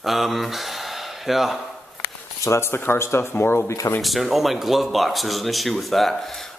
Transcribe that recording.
Yeah. So that's the car stuff. More will be coming soon. Oh, my glove box. There's an issue with that.